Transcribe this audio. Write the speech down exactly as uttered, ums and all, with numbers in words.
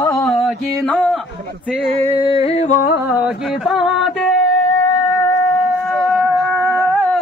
གི་ན་ཙེ་བ་གི་ཏ་ཏེ།